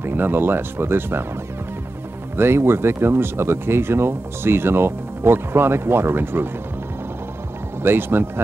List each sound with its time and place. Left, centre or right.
0.0 s speech: right
2.3 s speech: right
7.8 s speech: right